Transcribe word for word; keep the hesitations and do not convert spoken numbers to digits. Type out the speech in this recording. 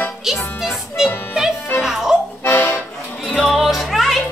Ist das nicht die Frau? Ja, schreit.